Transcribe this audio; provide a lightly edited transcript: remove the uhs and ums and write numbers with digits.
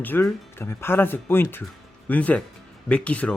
줄, 그 다음에 파란색 포인트, 은색, 맥기스러움.